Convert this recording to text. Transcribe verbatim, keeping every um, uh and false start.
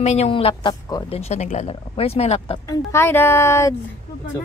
Yung laptop ko. Doon siya naglalaro. Where's my laptop? Hi, Dad!